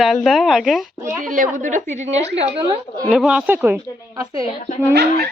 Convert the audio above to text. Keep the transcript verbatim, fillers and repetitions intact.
ডাল দা আগে। লেবু দুটো চিড়ে নিয়ে আসলে হবে না? লেবু আছে কই? আছে। হুম।